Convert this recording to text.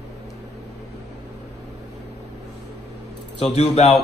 So I'll do about